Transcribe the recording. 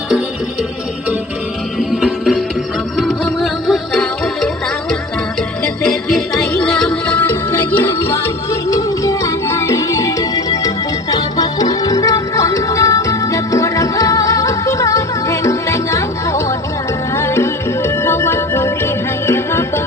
อำเภอเมืองผู้สาวหรือสาวสาเกษตรวิสัยงามตาจะยิ้มหวานจริงใจ ผู้สาวปทุมรักคนงามจะตัวระพาที่บ้านแห่งแต่งามโคตรหลาย เขาวัดบุรีให้มาเบิ่ง